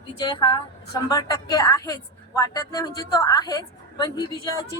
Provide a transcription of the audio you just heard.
विजय हा 100% आहेच, वाटत नाही म्हणजे तो आहेच, पण ही विजयाची.